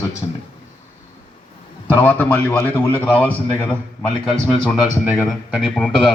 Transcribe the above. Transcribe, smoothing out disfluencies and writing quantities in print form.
వచ్చింది. తర్వాత మళ్ళీ వాళ్ళైతే ఊళ్ళోకి రావాల్సిందే కదా, మళ్ళీ కలిసిమెలిసి ఉండాల్సిందే కదా. కానీ ఇప్పుడు ఉంటుందా?